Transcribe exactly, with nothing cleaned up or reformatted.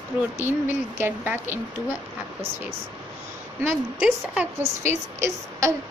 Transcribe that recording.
Protein will get back into an aqueous phase. Now this aqueous phase is a